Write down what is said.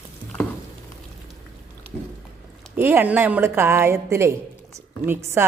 ഈ എണ്ണ നമ്മൾ കായത്തിലേ മിക്സ്.